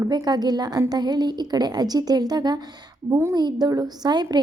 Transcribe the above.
ಕೊಡಬೇಕಾಗಿಲ್ಲ ಅಂತ ಹೇಳಿ ಈ ಕಡೆ ಅಜಿತ್ ಹೇಳಿದಾಗ ಭೂಮಿ ಇದ್ದವಳು, ಸಾಹೇಬ್ರೆ.